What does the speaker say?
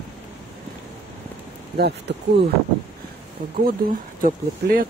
Да, в такую погоду, теплый плед.